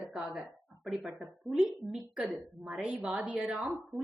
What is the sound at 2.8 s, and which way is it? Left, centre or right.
Speech, centre.